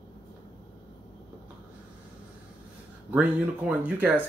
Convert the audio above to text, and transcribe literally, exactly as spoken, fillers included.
Green Unicorn, you guys